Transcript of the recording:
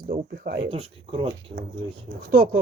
Впіхає. Трошки короткі, ну дивись. Хто?